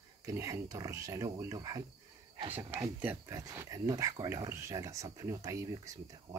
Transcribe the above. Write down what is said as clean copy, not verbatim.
كانوا يحنتوا الرجالة ولاو بحال حاشاك بحال الدابات، لأن ضحكوا عليهم الرجالة، صبني وطيبي وكسمته.